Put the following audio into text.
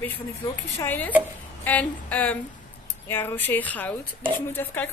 Beetje van die vlokjes zijn het. En ja, rosé goud. Dus we moeten even kijken.